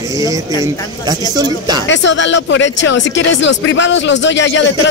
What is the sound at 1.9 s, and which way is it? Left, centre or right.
Speech, left.